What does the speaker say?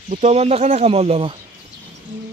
Bu tomonda qanaqa mollar bor?